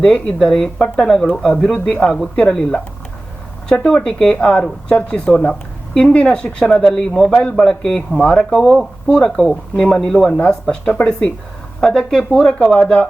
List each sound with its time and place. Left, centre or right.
0.0 s speech: centre
3.7 s speech: centre
11.8 s speech: centre